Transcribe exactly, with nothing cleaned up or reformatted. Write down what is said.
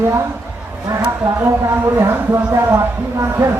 ยง นะครับจากองค์การบริหารส่วนจังหวัดที่นำเครื่อง